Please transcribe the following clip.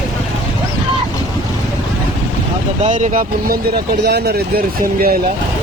आता डायरेक्ट आपण मंदिराकडे जाणार आहे दर्शन घ्यायला.